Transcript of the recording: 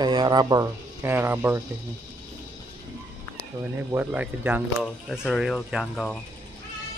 Kayak rubber kayak ini. So ini buat like a jungle, that's a real jungle.